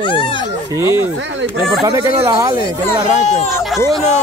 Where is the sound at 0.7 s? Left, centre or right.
Centre.